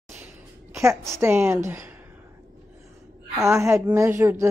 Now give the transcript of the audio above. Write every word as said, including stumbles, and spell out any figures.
Cat stand. I had measured this.